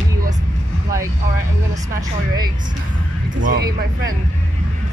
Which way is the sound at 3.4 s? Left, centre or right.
Right.